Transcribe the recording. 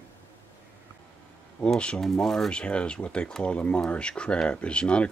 Also, Mars has what they call the Mars crab. It's not a